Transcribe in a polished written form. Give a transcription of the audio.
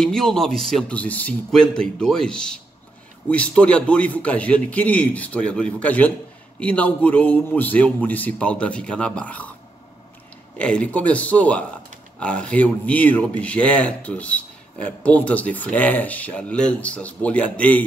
Em 1952, o historiador Ivo Cajani, querido historiador Ivo Cajani, inaugurou o Museu Municipal Davi Canabarro. Ele começou a reunir objetos, pontas de flecha, lanças, boleadeiras.